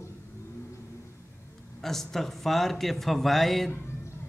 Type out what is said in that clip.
इस्तग़फ़ार के फ़वाइद।